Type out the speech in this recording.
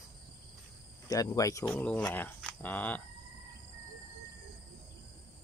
Trên quay xuống luôn nè. Đó.